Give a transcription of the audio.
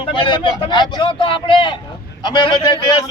પડે તો તમે કહો તો આપણે અમે બધા.